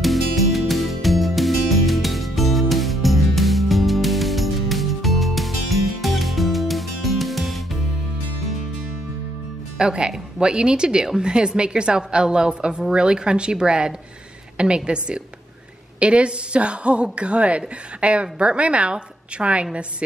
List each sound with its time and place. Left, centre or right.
0.0 s music: centre
9.8 s a woman's voice: right